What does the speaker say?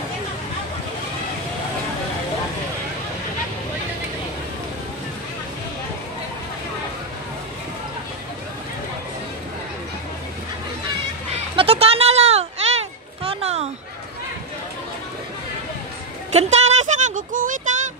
Metu kono lho, kono. Gentar rasa nganggo kuwi ta.